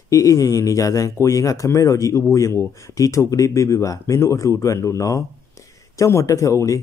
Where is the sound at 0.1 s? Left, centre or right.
Left.